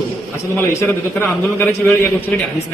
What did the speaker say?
असं तुम्हाला इशारा देतो, कारण आंदोलन करायची वेळ या गोष्टीसाठी आलीच नाही.